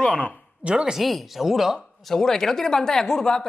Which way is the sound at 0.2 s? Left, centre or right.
Right.